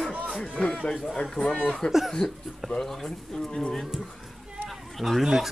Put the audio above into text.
Kommt gleich ein Chor machen. Remix.